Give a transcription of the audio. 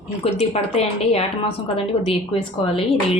ఇంకొద్దిగా పడతాయండి, ఏట మాంసం కదండి, కొద్దిగా ఎక్కువ వేసుకోవాలి నీళ్ళు.